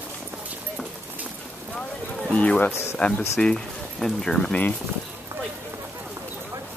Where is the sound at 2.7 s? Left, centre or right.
Left.